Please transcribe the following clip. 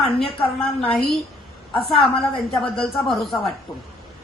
मान्य करणार नाही असा आम्हाला त्यांच्याबद्दलचा भरोसा वाटतो.